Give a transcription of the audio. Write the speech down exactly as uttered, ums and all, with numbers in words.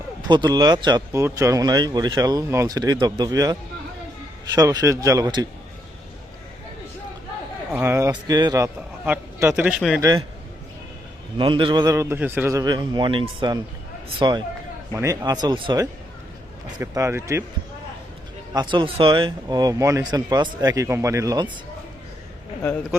ফতুল্লা, চাঁদপুর, চরমোনাই, বরিশাল, নলছিটি, দপদপিয়া, সর্বশেষ ঝালকাঠি। আজকে রাত আটটা তিরিশ মিনিটে নন্দের বাজারের উদ্দেশ্যে ছেড়ে যাবে মর্নিং সান ছয়, মানে আঁচল ছয়। আজকে তারই ট্রিপ। আঁচল ছয় ও মর্নিং সান পাঁচ একই কোম্পানির লঞ্চ।